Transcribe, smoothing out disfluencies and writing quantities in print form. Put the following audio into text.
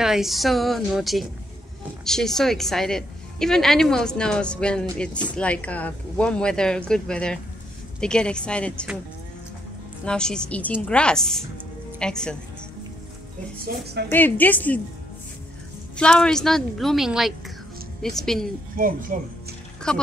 Bella is so naughty. She's so excited. Even animals knows when it's like warm weather, good weather. They get excited too. Now she's eating grass. Excellent. That's so exciting. Babe, this flower is not blooming like it's been Slowly, slowly. Couple.